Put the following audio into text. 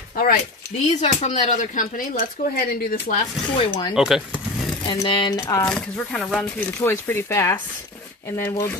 All right, these are from that other company. Let's go ahead and do this last toy one. Okay. And then, because we're kind of running through the toys pretty fast. And then we'll